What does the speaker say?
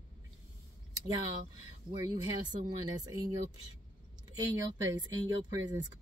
Y'all, where you have someone that's in your face, in your presence,